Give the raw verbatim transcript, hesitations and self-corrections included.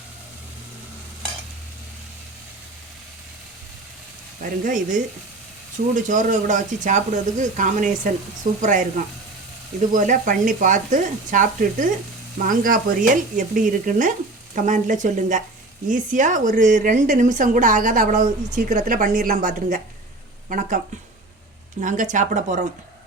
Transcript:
பாருங்க, இது சூடு சோறு கூட வச்சு சாப்பிடுறதுக்கு காம்பினேஷன் சூப்பராக இருக்கும். இதுபோல் பண்ணி பார்த்து சாப்பிட்டுட்டு மாங்காய் பொரியல் எப்படி இருக்குன்னு கமெண்டில் சொல்லுங்கள். ஈஸியாக ஒரு ரெண்டு நிமிஷம் கூட ஆகாத, அவ்வளோ சீக்கிரத்தில் பண்ணிடலாம். பார்த்துருங்க. வணக்கம். நாங்கள் சாப்பிட போகிறோம்.